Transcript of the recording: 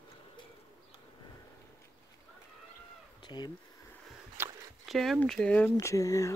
Jam. Jam, jam, jam.